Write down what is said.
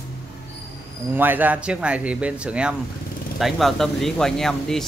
Ngoài ra chiếc này thì bên xưởng em đánh vào tâm lý của anh em đi.